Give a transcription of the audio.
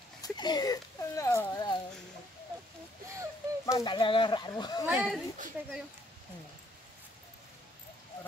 No, no. Mándale a agarrar. Se cayó.